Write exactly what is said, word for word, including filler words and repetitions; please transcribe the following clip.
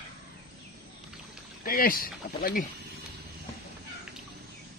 Oke guys, dapat lagi.